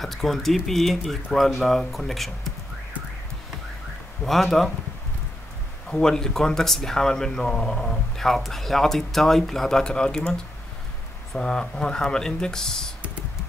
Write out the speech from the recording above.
حتكون db equal connection، وهذا هو ال context اللي حامل منه، اللي حاعطي type لهذاك ال argument. فهون حاعمل index.